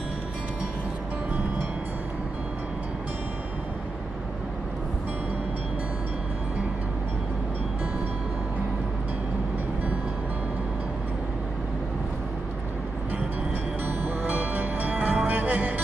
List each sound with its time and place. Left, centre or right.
13.8 s music: right